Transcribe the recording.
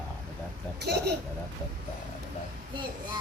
ดาดาดาดาดาดาดา เสร็จแล้ว